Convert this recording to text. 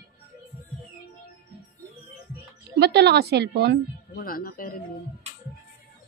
Ba't wala ka cellphone? Wala na, pero din.